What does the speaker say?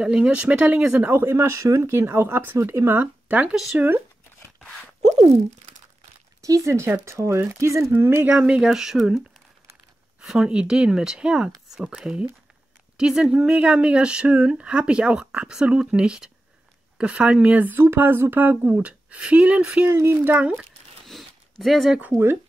Schmetterlinge sind auch immer schön, gehen auch absolut immer. Dankeschön. Die sind ja toll. Die sind mega, mega schön. Von Ideen mit Herz, okay. Die sind mega, mega schön. Habe ich auch absolut nicht. Gefallen mir super, super gut. Vielen, vielen lieben Dank. Sehr, sehr cool.